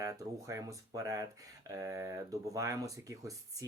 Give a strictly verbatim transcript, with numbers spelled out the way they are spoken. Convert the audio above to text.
Рухаємось вперед, е, добиваємось якихось цілей.